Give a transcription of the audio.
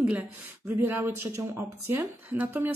Wybierały trzecią opcję. Natomiast